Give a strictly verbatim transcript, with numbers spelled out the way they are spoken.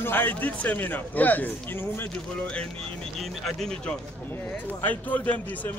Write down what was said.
I did seminar Okay. in women development in, in, in Adini John. I told them the seminar.